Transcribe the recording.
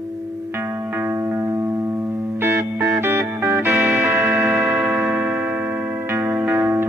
(no speech)